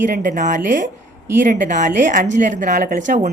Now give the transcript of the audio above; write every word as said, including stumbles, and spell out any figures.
இரண்டு நாலு, இரண்டு நாலு, அஞ்சுலேருந்து நாலு கழிச்சா ஒன்று.